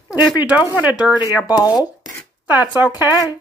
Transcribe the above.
If you don't want to dirty a bowl, that's okay.